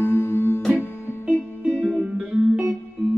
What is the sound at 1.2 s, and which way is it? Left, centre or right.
Music, centre.